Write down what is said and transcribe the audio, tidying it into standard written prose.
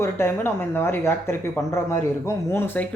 ஒரு டைமு நம்ம இந்த மாதிரி வேக் தெரப்பி பண்ணுற மாதிரி இருக்கும். 3 சைக்கிள்.